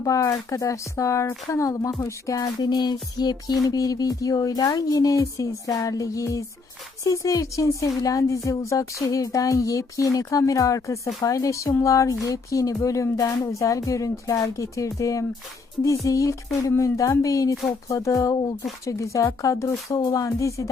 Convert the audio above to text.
Merhaba arkadaşlar, kanalıma hoş geldiniz. Yepyeni bir videoyla yine sizlerleyiz. Sizler için sevilen dizi Uzak Şehir'den yepyeni kamera arkası paylaşımlar, yepyeni bölümden özel görüntüler getirdim. Dizi ilk bölümünden beğeni topladı. Oldukça güzel kadrosu olan diziden.